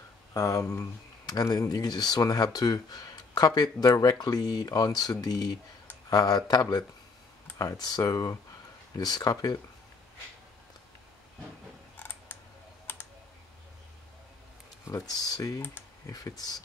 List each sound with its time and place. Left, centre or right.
0.3 s speech: left
1.2 s speech: left
12.0 s scissors: left
12.9 s computer keyboard: left
14.9 s speech: left